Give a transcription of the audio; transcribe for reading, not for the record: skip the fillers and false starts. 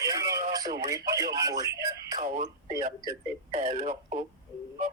สุวิทย์ยมบุตรเขาเตรียมจะ take care เรื่องพวกนี้